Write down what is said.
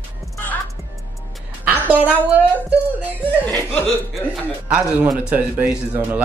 I thought I was too, nigga. I just want to touch bases on a lot.